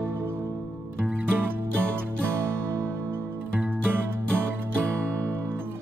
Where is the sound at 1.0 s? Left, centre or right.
Right.